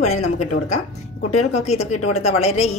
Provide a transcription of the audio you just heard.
വേണമെങ്കിൽ നമുക്ക് ഇട്ട് കൊടുക്കാം. കുട്ടികൾക്കൊക്കെ ഇതൊക്കെ ഇട്ട് കൊടുത്താൽ വളരെ